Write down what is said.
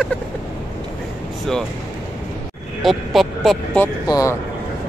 Все. Опа-па-па-па.